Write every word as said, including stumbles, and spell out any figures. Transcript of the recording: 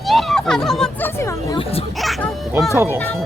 사진 한번 찍으시면 안 돼요? 깜짝아.